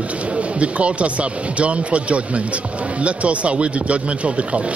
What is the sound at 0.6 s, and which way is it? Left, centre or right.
Speech, right.